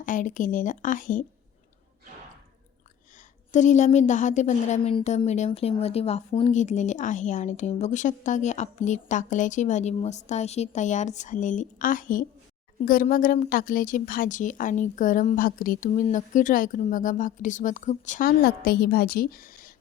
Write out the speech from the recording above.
Add केलेलं आहे. तर हिला मी 10 ते 15 मिनटं मीडियम फ्लेमवरती वाफवून घेतलेली आहे आणि तुम्ही बघू शकता की आपली टाकल्याची भाजी मस्त अशी तयार झालेली आहे. गरमागरम टाकल्याची भाजी आणि गरम भाकरी तुम्ही नक्की ट्राय करून बघा. भाकरीसोबत खूप छान लागते ही भाजी.